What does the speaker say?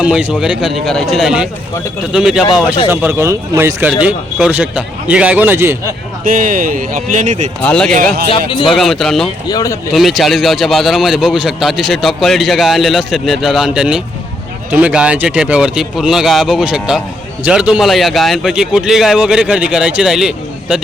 म्हैस वगैरे खरेदी करायची राहिली तर तुम्ही त्या भावाशी संपर्क करून म्हैस खरेदी करू शकता. ही गाय कोणाची आहे? ते आपल्या नाही ते. अलग आहे का? बघा मित्रांनो, तुम्ही चाळीसगावच्या बाजारामध्ये बघू शकता, अतिशय टॉप क्वालिटीच्या गाय आणलेल्या असतात नाही दादा आणि त्यांनी. तुम्ही गायांच्या ठेप्यावरती पूर्ण गाया बघू शकता. जर तुम्हाला या गायांपैकी कुठली गाय वगैरे खरेदी करायची राहिली तर.